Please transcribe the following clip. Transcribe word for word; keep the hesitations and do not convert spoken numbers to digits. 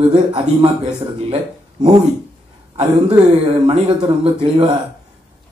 இது அதிகமாக பேசுறது இல்லை. மூவி அது வந்து மணிரத்னம் ரொம்ப தெளிவாக.